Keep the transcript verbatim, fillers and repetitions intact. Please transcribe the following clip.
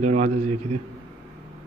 واحدة زي كده.